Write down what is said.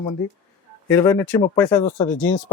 ఉంది. 20 నుంచి 30 సైజ్ వస్తుంది జీన్స్.